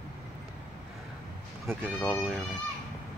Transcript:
Look at it all the way around.